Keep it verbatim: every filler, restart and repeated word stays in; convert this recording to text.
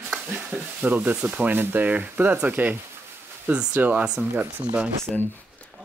A little disappointed there, but that's okay. This is still awesome. Got some bunks and.